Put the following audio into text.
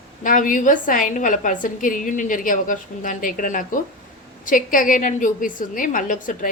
నా viewers and వాళ్ళ పర్సన్కి రీయూనియన్ జరిగే అవకాశం ఉందంటే ఇక్కడ నాకు చెక్ అగైన్ అని చూపిస్తుంది. మళ్ళీ ఒకసారి ట్రై.